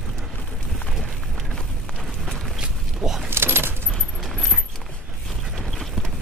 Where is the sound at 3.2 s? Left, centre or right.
Right.